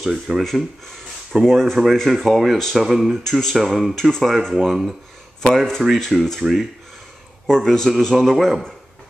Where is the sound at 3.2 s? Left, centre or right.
Centre.